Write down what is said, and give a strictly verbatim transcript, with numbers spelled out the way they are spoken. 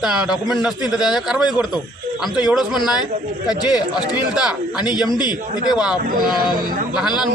Document नसतील तर त्यांच्या कारवाई करतो. आमचं एवढंच म्हणणं आहे का जे अश्लीलता आणि एम डी येथे वा अं, लहान लहान.